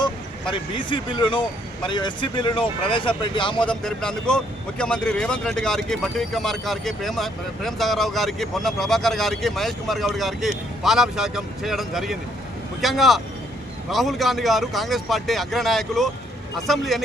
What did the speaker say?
మరి బీసీ బిల్లును మరియు ఎస్సీ బిల్లును ప్రవేశపెట్టి ఆమోదం తెలిపినందుకు ముఖ్యమంత్రి రేవంత్ రెడ్డి గారికి, భట్టి విక్రమార్క గారికి, ప్రేమ్ సాగర్రావు గారికి, పొన్నం ప్రభాకర్ గారికి, మహేష్ కుమార్ గౌడ్ గారికి పాలాభిషేకం చేయడం జరిగింది. ముఖ్యంగా రాహుల్ గాంధీ గారు కాంగ్రెస్ పార్టీ అగ్రనాయకులు అసెంబ్లీ.